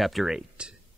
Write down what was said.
Chapter 8.